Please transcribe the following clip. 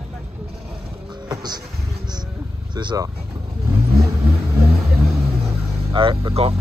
C'est ça. Ah, quand,